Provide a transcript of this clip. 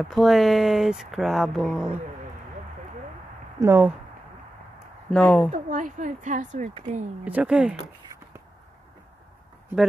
Play Scrabble. No. No. The Wi-Fi password thing. It's okay.